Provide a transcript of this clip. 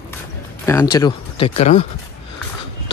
Anchalo tekkara.